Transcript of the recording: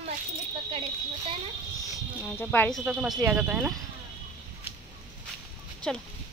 मछली पकड़े होता है ना। हाँ, जब बारिश होता है तो मछली आ जाता है ना। चलो।